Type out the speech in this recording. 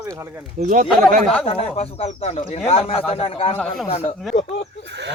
నువ్వు చూస్తాను కానీ. పసుపు కలుపుతాడు, ఈయన కారం వేస్తాడు, ఆయన కారం కలుపుతాడు.